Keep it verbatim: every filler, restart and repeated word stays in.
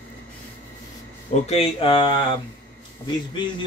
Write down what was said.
Okay, um, this video.